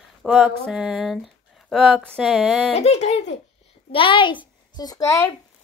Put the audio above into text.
Roxanne. Roxanne. Cállate, cállate. Guys, subscribe.